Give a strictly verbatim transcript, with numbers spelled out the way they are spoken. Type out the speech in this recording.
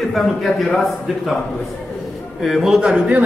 Певно, п'ятий раз диктант. Ось. Молода людина.